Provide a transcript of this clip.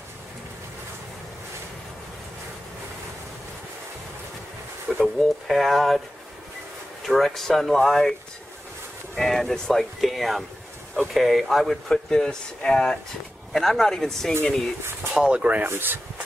With a wool pad, direct sunlight, and it's like, damn. Okay, I would put this at, and I'm not even seeing any holograms.